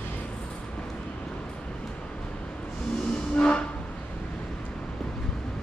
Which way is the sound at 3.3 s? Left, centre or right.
Left.